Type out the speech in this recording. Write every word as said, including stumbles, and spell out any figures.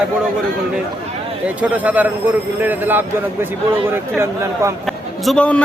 বড় গরু করলে এই ছোট সাধারণ গরু কিনলে এটাতে লাভজনক বেশি, বড় গরু কিলান দিলাম কম। যুব উন্নয়ন।